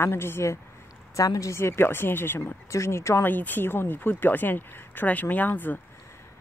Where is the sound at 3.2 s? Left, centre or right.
Left.